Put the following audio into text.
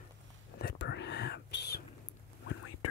That perhaps when we